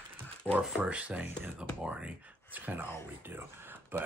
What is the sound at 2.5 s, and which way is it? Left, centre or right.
Speech, right.